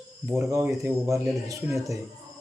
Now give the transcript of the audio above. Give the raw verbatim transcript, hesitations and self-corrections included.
बोरगाव येथे उभारलेलं दिसून येत आहे.